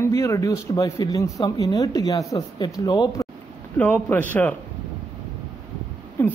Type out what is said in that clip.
Be reduced by filling some inert gases at low pressure.